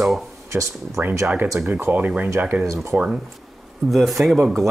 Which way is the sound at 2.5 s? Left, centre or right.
Right.